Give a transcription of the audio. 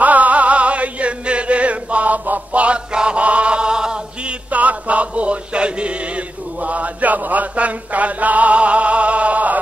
ये मेरे बाबा पाक का हाल। जीता था वो शहीद हुआ जब हसन का लाल।